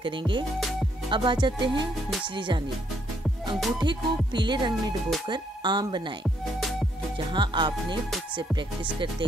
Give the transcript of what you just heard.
करेंगे। अब आ जाते हैं निचली जानिब। अंगूठे को पीले रंग में डुबोकर आम बनाएं। तो यहाँ आपने खुद से प्रैक्टिस करते।